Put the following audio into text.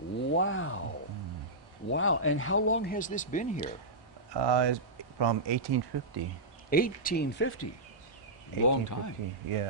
Wow. Wow. And how long has this been here? It's from 1850. 1850. Long time. 1850, yeah.